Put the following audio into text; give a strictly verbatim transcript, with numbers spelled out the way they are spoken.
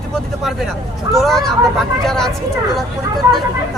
ক্ষতিপূরণ দিতে পারবে না। সুতরাং আমরা বাকি যারা আছি চোদ্দ লাখ পরীক্ষার্থী।